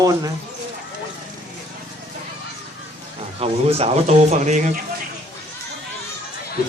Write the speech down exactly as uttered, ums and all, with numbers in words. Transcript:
นนะ อ่าเข้ามือผู้รักษาประตูฝั่งนี้ครับ